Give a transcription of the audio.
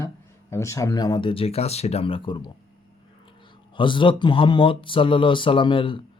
এখন সামনে আমাদের যে কাজ সেটা আমরা করব। হজরত মুহাম্মদ সাল্লাল্লাহু সাল্লামের।